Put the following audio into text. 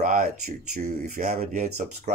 Right, choo choo. If you haven't yet subscribed.